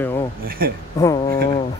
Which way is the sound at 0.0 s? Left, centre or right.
Centre.